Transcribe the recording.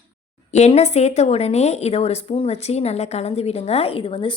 எண்ணெய் சேர்த்த உடனே இதை ஒரு ஸ்பூன் வச்சு நல்லா கலந்து விடுங்க. இது வந்து